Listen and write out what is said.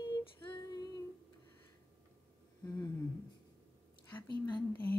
Time. Happy Monday.